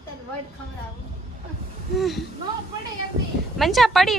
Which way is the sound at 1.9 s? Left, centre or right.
Centre.